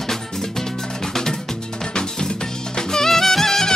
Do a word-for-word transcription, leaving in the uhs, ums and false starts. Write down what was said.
(no speech)